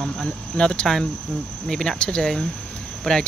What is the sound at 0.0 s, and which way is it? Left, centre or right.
Speech, centre.